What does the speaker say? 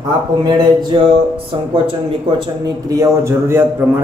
આપમેળે જ સંકોચન વિકોચનની ક્રિયાઓ જરૂરિયાત પ્રમાણે.